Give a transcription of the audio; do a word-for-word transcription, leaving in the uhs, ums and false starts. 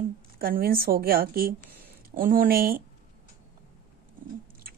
Convince हो गया कि उन्होंने।